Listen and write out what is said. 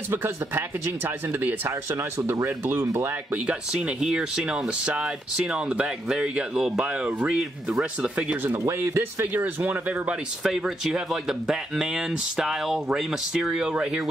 It's because the packaging ties into the attire so nice with the red, blue, and black, but you got Cena here, Cena on the side, Cena on the back there. You got a little bio read, the rest of the figures in the wave. This figure is one of everybody's favorites. You have like the Batman style Rey Mysterio right here.